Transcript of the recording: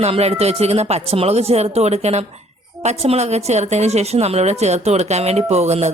നമ്മളെടുത്ത് വെച്ചിരിക്കുന്ന പച്ചമുളക് ചേർത്ത് കൊടുക്കണം. പച്ചമുളകൊക്കെ ചേർത്തതിന് ശേഷം നമ്മളിവിടെ ചേർത്ത് കൊടുക്കാൻ വേണ്ടി പോകുന്നത്.